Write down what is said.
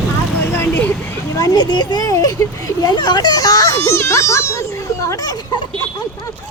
ఇదిగోండి, ఇవన్నీ తీసి ఇవన్నీ ఒకటే. ఒకటే.